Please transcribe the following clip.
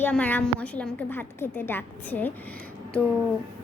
আমার আম্মু আসলে আমাকে ভাত খেতে ডাকছে, তো।